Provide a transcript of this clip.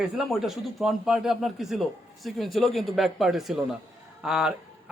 দেখাইছিলাম, ওইটা শুধু ফ্রন্ট পার্টে আপনার কি ছিল, সিকুয়েন্স ছিল, কিন্তু ব্যাক পার্টে ছিল না। আর